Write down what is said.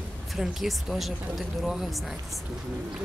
Франківськ теж по тих дорогах, знаєте.